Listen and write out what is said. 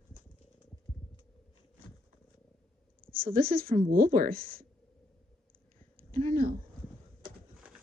So this is from Woolworth. I don't know.